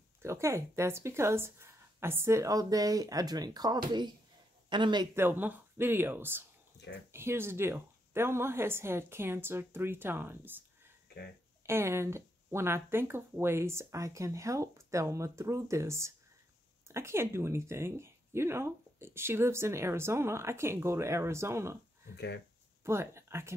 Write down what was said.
Okay, that's because I sit all day, I drink coffee, and I make Thelma videos. Okay. Here's the deal. Thelma has had cancer 3 times. Okay. And when I think of ways I can help Thelma through this, I can't do anything. You know, she lives in Arizona. I can't go to Arizona. Okay. But I can